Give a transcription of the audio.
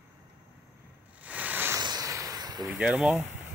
Did we get them all?